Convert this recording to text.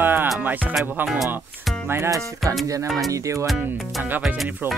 Maisakaiboha mo. Maina shoot ka·ningjana manide uan tangka paisani problem.